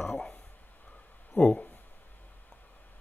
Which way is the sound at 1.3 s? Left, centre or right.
Left.